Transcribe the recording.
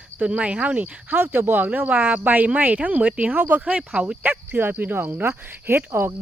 ต้นไม้เฮานี่เฮาจะบอกเลยว่าใบไม้ทั้งหมดนี่เฮาบ่เคยเผาจักเทื่อพี่น้องเนาะเฮ็ดออก